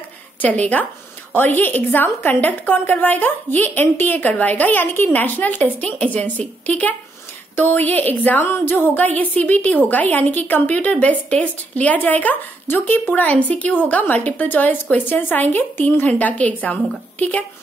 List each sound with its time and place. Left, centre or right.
0.4 s a woman's voice: left